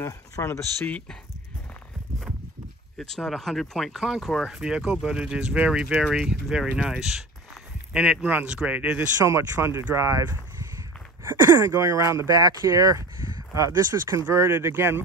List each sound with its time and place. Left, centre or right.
0.0 s speech: left
3.0 s speech: centre
4.6 s speech: centre
6.0 s speech: centre
6.5 s speech: centre
7.9 s speech: centre
9.2 s speech: right
9.9 s speech: right
11.2 s speech: right
12.3 s speech: right
14.3 s speech: right
14.7 s speech: right